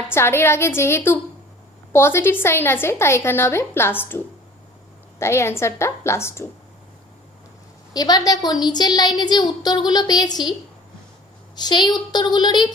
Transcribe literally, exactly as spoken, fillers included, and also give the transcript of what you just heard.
চারের আগে যেহেতু পজিটিভ সাইন আছে, তাই এখানে হবে প্লাস টু, তাই অ্যান্সারটা প্লাস টু। এবার দেখো, নিচের লাইনে যে উত্তরগুলো পেয়েছি, সেই উত্তরগুলোরই।